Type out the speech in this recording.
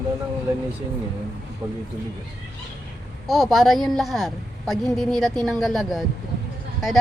Wala nang lanisin ngayon pag ito bigas. Oh, para yun lahar. Pag hindi nila tinanggal agad. Kaya.